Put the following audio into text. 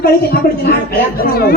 ಕಳಿತೀನಿ, ಹಾಕೊಡ್ತೀನಿ.